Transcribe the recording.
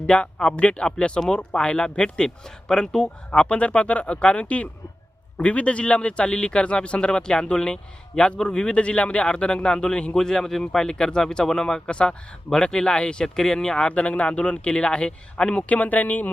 सध्या अपडेट आपल्यासमोर पाहायला भेटते. परंतु आपण जर पाहतो तर कारण की विविध जिल्ह्यामध्ये चाललेली कर्जमाफी संदर्भातली आंदोलने, याचबरोबर विविध जिल्ह्यामध्ये अर्धनग्न आंदोलन, हिंगोली जिल्ह्यामध्ये तुम्ही पाहिले कर्जमाफीचा वणवा कसा भडकलेला आहे, शेतकऱ्यांनी अर्धनग्न आंदोलन केलेलं आहे आणि मुख्यमंत्र्यांनी.